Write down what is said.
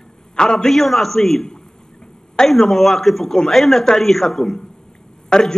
عربي أصيل. أين مواقفكم؟ أين تاريخكم؟ أرجو.